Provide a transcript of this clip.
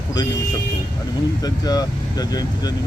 पुढे नेऊ शकतो आणि म्हणून त्यांच्या त्या जयंतीच्या निमित्तानं.